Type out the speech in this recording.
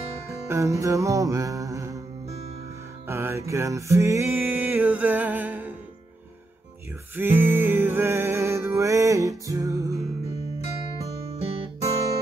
And the moment I can feel that you feel that way too.